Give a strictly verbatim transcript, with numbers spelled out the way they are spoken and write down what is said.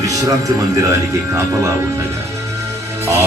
విశ్రాంతి మందిరానికి కాపలా ఉండగా. ఆ.